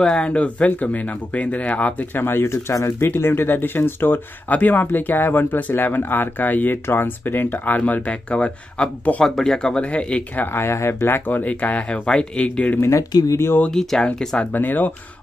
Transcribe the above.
And welcome, मेरा नाम भूपेंद्र है, आप देख रहे हैं हमारा YouTube channel BT limited edition store. अभी हम आप लेके आए हैं OnePlus 11R का ये transparent armour back cover. अब बहुत बढ़िया कवर है, एक है आया है ब्लैक और एक आया है वाइट। 1-1.5 मिनट की वीडियो होगी, चैनल के साथ बने रहो।